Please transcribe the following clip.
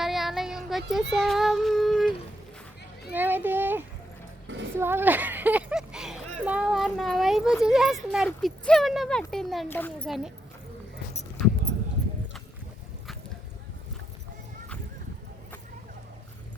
ఆలయంకి వచ్చేసాం. మేమైతే స్వామి మా వారు నా వైపు చూసేస్తున్నారు, పిచ్చి ఉన్న పట్టిందంట నీకని.